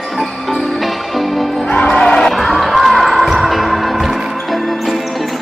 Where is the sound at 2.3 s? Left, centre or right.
Centre.